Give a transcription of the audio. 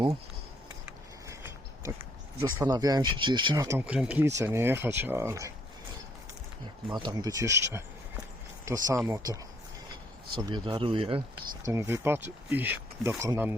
Tak zastanawiałem się, czy jeszcze na tą Krępnicę nie jechać, ale jak ma tam być jeszcze to samo, to sobie daruję ten wypad i dokonam.